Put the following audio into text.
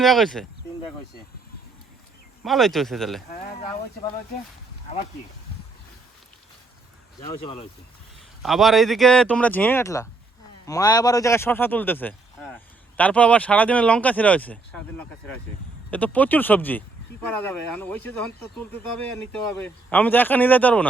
Bag হয়েছে? 3 bag হয়েছে। ভালোই তো হয়েছে তাহলে। হ্যাঁ, যা হয়েছে ভালো হয়েছে। আবার কি, যা হয়েছে ভালো হয়েছে। আবার এইদিকে তোমরা ঝিঙে কাটলা, মা আবার ওই জায়গায় শশা তুলতেছে। হ্যাঁ। তারপর আবার সারাদিনে লঙ্কা ছিঁড়া হয়েছে। সারাদিন লঙ্কা ছেঁড়া হয়েছে। এ তো প্রচুর সবজি। কি করা যাবে এখন, হয়েছে যখন তো তুলতে তো হবে আর নিতে হবে। আমি তো একা নিয়ে যেতে পারবো না।